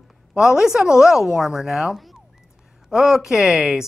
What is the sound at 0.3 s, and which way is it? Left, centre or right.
A woman's voice, centre.